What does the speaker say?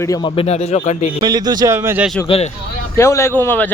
વિડીયોમાં બિના રહેજો કન્ટિન્યુ. મેં લીધું છે, હવે અમે જઈશું ઘરે. કેવું લાગ્યું ઉમા?